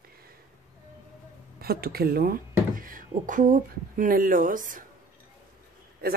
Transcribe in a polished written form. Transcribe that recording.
بحطه كله، وكوب من اللوز. إذا.